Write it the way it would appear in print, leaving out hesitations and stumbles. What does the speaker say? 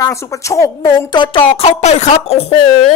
ลางสุประโชคโมงจอๆเข้าไปครับ โอ้โห